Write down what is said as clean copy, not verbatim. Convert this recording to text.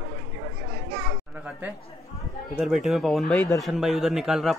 खाना खाते हैं। इधर बैठे हुए पवन भाई, दर्शन भाई उधर निकाल रहा।